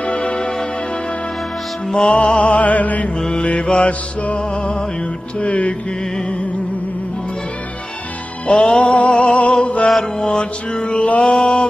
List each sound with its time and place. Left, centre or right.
0.0 s music: left
2.0 s music: left
3.6 s mantra: left
5.4 s mantra: left
8.5 s music: left
10.2 s mantra: left